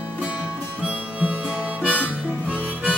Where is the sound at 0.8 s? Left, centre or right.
Right.